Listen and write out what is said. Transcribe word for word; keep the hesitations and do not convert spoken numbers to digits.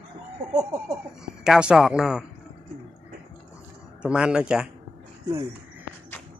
เก้าศอกเนาะ ประมาณนั้นจ้ะ นี่